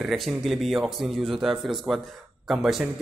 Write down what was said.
Reaction के लिए भी ये ऑक्सीजन यूज़ होता है। फिर उसके बाद कंबशन।